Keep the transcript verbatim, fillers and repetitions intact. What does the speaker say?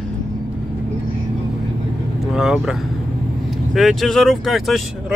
Dobra. Ciężarówka jak coś.